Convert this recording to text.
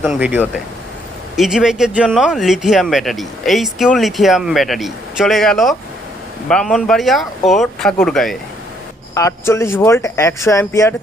নতুন ভিডিওতে। ইজি বাইকের জন্য lithium battery, HQ lithium battery চলে গেল ব্রাহ্মণবাড়িয়া ও ঠাকুরগাঁয়ে। 48 volt 100 ampere.